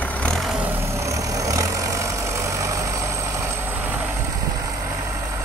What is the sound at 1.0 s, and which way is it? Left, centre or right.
Vehicle, right.